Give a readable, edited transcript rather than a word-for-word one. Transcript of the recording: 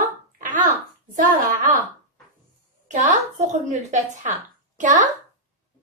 ع، زرع. ك فوق من الفتحة ك.